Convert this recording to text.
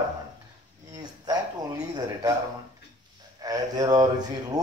Is that only the retirement? There are, if you look.